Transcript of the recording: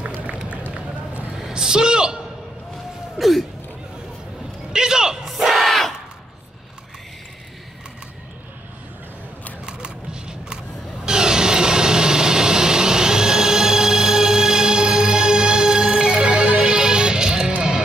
それではいざ。